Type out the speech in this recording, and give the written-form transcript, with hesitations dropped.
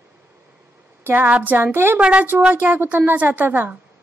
क्या आप जानते हैं बड़ा चूहा क्या कुतरना चाहता था?